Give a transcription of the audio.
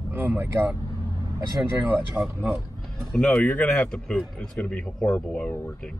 Oh my god. I shouldn't drink all that chocolate milk. Well, no, you're going to have to poop. It's going to be horrible while we're working.